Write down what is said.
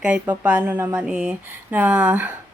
Kahit papaano naman eh na.